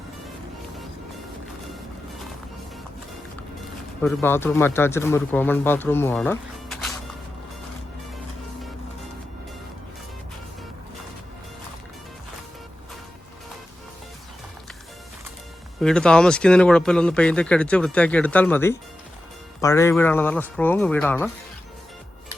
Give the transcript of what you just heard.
ഒരു ബാത്റൂം അറ്റാച്ച്ഡും ഒരു കോമൺ ബാത്റൂമുമാണ്. വീട് താമസിക്കുന്നതിന് കുഴപ്പമില്ല, ഒന്ന് പെയിന്റൊക്കെ അടിച്ച് വൃത്തിയാക്കി എടുത്താൽ മതി. പഴയ വീടാണ്, നല്ല സ്ട്രോങ് വീടാണ്.